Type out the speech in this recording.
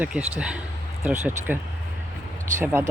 Tak jeszcze troszeczkę trzeba.